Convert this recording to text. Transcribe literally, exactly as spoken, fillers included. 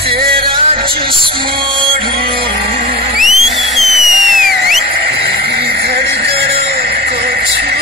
तेरा जिस्म ओढ़ लूं, तेरी धड़कनों को।